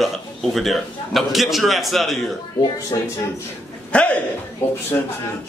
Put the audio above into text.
Over there. Now get your ass out of here. What percentage? Hey! What percentage?